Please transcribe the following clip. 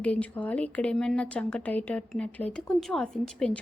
తగ్గించుకోవాలి. ఇక్కడ ఏమైనా చంక టైట్ అవుతున్నట్లయితే కొంచెం హాఫ్ ఇంచ్ పెంచుకోవాలి.